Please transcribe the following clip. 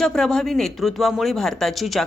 प्रभावी नेतृत्वामुळे भारताची.